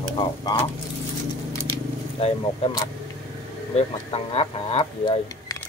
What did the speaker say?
Đồng hồ có. Đây một cái mạch, không biết mạch tăng áp hạ áp gì đây.